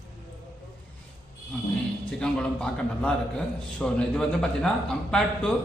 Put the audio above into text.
Okay, chicken குழம்பு பார்க்க நல்லா இருக்குது. ஸோ இது வந்து பார்த்தீங்கன்னா கம்பேர்ட் டு